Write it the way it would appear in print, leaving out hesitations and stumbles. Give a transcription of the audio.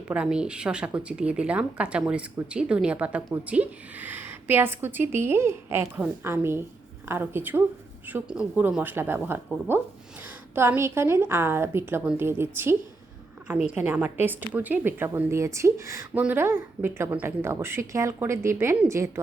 এরপর আমি শসা কুচি দিয়ে দিলাম, কাঁচামরিচ কুচি, ধনিয়া পাতা কুচি, পেঁয়াজ কুচি দিয়ে এখন আমি আরও কিছু শুকনো গুঁড়ো মশলা ব্যবহার করব। তো আমি এখানে বিট লবণ দিয়ে দিচ্ছি। আমি এখানে আমার টেস্ট বুঝে বিট লবণ দিয়েছি। বন্ধুরা, বিট লবণটা কিন্তু অবশ্যই খেয়াল করে দিবেন, যেহেতু।